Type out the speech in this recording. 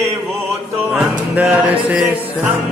वो तो अंदर से।